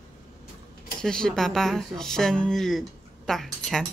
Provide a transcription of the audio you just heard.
这是爸爸生日大餐。